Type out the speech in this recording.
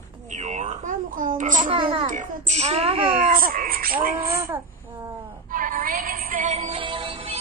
Your Paano ka magdadikit sa t-shirt mo? Of truth.